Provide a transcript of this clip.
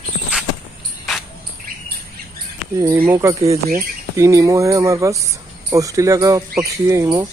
ये ईमो का केज है, 3 ईमो है हमारे पास। ऑस्ट्रेलिया का पक्षी है ईमो।